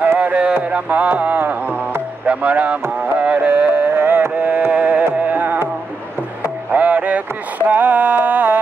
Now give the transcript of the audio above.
Hare Rama, Rama Rama, Hare Hare. Hare Krishna.